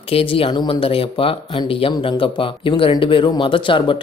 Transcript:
KG Hanumantharayappa and M Rangappa. இவங்க ரெண்டு பேரும் மதச்சார்பற்ற